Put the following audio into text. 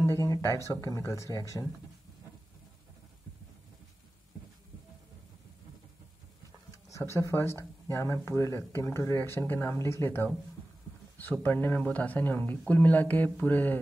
देखेंगे types of chemicals reaction. सबसे first यहाँ मैं पूरे केमिकल रिएक्शन के नाम लिख लेता हूँ, सो पढ़ने में बहुत आसानी होगी। कुल मिला के पूरे